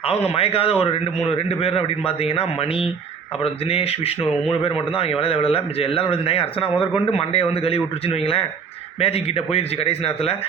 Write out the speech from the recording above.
அவங்க மயக்காத ஒரு 2 பேர் அப்படின்னு பார்த்தீங்கன்னா மணி, அப்புறம் தினேஷ், விஷ்ணு 3 பேர் மட்டும்தான் அவங்க வலையில விழல. மிச்சம் எல்லாரும் விழுந்தாங்க. அர்ச்சனா முதற்கொண்டு மண்டையை வந்து கழுவி விட்டுருச்சுன்னு வைங்களேன். மேஜிக் கிட்ட போயிருச்சு கடைசி நேரத்தில்.